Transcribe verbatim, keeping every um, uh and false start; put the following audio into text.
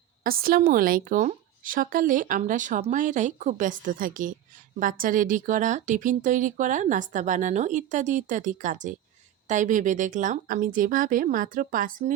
আসসালামু আলাইকুম। সকালে আমরা সব মায়েরাই খুব ব্যস্ত থাকি, বাচ্চা রেডি করা, টিফিন তৈরি করা, নাস্তা বানানো ইত্যাদি ইত্যাদি কাজে। তাই ভেবে দেখলাম আমি যেভাবে মাত্র পাঁচ মিনিট।